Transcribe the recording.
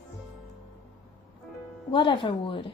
Whatever wood.